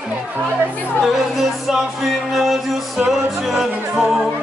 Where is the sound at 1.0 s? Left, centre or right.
Centre.